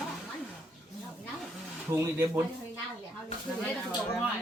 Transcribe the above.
ถุงอีกเด้บุญ